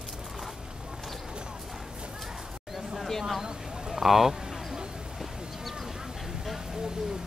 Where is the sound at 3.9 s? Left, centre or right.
Centre.